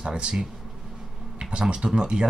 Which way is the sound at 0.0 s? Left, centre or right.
Right.